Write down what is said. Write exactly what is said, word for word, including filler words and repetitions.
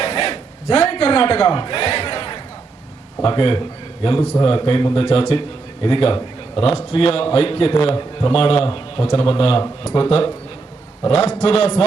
ಜೈ ಕರ್ನಾಟಕ. ಹಾಗೆ ಎಲ್ಲರೂ ಸಹ ಕೈ ಮುಂದೆ ಚಾಚಿ ಇದೀಗ ರಾಷ್ಟ್ರೀಯ ಐಕ್ಯತೆಯ ಪ್ರಮಾಣ ವಚನವನ್ನ ಕೊಳ್ತಾ ರಾಷ್ಟ್ರದ.